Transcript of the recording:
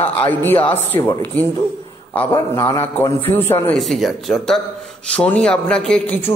Idea আসছে বটে, কিন্তু আবার নানা কনফিউশনও এসে যাচ্ছে। অর্থাৎ শনি আপনাকে কিছু